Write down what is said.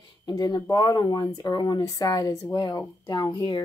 And then the bottom ones are on the side as well, down here.